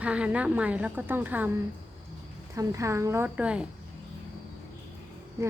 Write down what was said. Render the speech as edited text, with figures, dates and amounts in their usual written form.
พาหนะใหม่แล้วก็ต้องทำทางรถด้วย เนี่ย